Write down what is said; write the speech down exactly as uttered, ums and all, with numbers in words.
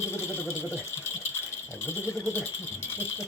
Gıdı gıdı gıdı gıdı. Gıdı gıdı gıdı.